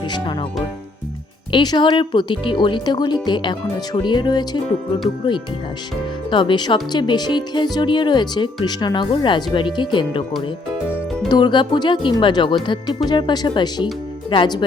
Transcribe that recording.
কৃষ্ণনগর। এই শহরের প্রতিটি অলিতে গলিতে এখনও ছড়িয়ে রয়েছে টুকরো টুকরো ইতিহাস। তবে সবচেয়ে বেশি ইতিহাস জড়িয়ে রয়েছে কৃষ্ণনগর রাজবাড়িকে কেন্দ্র করে। দুর্গাপূজা কিংবা জগদ্ধাত্রী পূজার পাশাপাশি রাজবাড়ি।